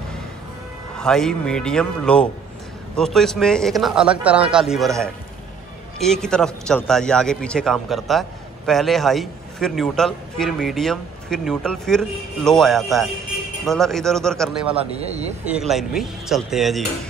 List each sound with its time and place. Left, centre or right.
0.9 s a man's voice: centre
14.9 s speech: right
15.7 s a man's voice: centre